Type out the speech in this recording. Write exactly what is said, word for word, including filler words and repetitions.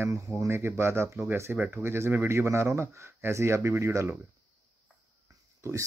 होने के बाद आप लोग ऐसे बैठोगे जैसे मैं वीडियो बना रहा हूँ ना, ऐसे ही आप भी वीडियो डालोगे। तो इस।